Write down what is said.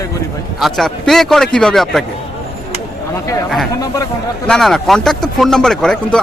করি ভাই। আচ্ছা, পে করে কিভাবে আপনাকে? আমাকে আমার ফোন নাম্বারে কন্ট্যাক্ট। না না না, কন্ট্যাক্ট তো ফোন নাম্বারে করে, কিন্তু।